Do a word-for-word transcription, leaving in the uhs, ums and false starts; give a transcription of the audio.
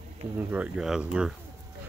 All right, guys, we're